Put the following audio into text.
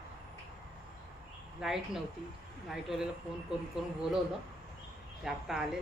Light नव्हती, लाईटवाल्याला phone करून करून बोलवलं, ते आत्ता आले.